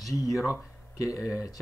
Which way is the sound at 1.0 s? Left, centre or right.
Left.